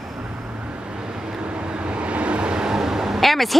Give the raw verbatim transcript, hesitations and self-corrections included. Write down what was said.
Aramis,